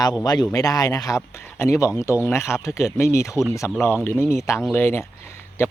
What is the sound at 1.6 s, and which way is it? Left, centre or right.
Speech, left.